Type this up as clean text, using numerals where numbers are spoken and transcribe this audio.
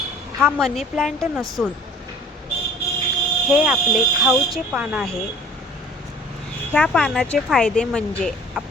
हा मनी प्लांट नसून हे आपले खाऊचे पान आहे. ह्या पानाचे फायदे म्हणजे.